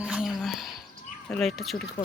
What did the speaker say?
নেই আমার। চলো এটা চুরি কর।